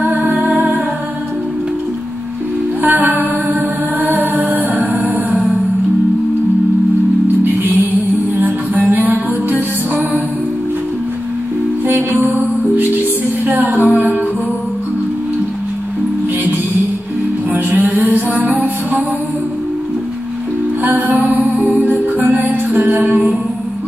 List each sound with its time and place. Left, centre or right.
0.0 s music: right
0.5 s humming: right
2.8 s music: right
5.3 s music: centre
7.4 s music: right
11.9 s music: right
13.5 s female singing: right
17.6 s music: right
20.8 s music: right
22.8 s music: right